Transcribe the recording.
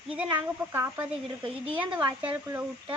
இதை நாங்கள் இப்போ காப்பாற்றிக்கிட்டு இருக்கோம். இதையும் அந்த வாய்க்காலுக்குள்ளே விட்டு.